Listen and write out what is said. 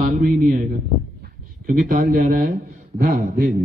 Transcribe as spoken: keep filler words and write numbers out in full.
ताल में ही नहीं आएगा, क्योंकि ताल जा रहा है धा धिन।